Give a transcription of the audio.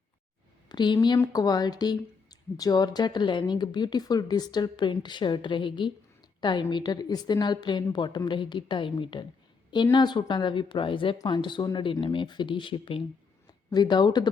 Premium quality georgette lining, beautiful digital print shirt رہے گی 2.5 metre. اس دے نال پلین باٹم رہے گی 2.5 میٹر۔ ایہناں سوٹاں دا وی پرائس ہے 599، free shipping, with out.